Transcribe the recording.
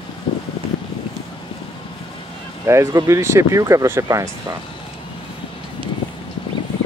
Ej, zgubiliście piłkę, proszę Państwa.